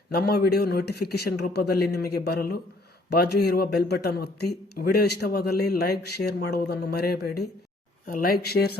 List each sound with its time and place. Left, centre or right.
0.1 s a man's voice: left